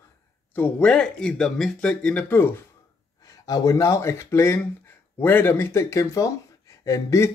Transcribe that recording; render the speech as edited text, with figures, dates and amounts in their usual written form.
So where is the mistake in the proof? I will now explain where the mistake came from, and this